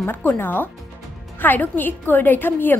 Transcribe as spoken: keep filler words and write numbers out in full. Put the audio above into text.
Mắt của nó. Hải Đức Nhĩ cười đầy thâm hiểm.